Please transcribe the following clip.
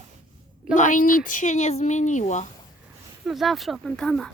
No i nic się nie zmieniło. No zawsze opętana.